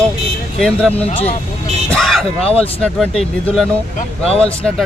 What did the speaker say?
కేంద్రం నుంచి రావాల్సినటువంటి నిధులను, రావాల్సిన.